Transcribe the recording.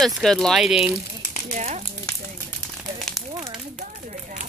That's good lighting. Yeah. It's warm.